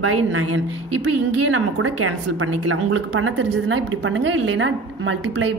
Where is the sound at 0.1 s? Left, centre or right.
Right.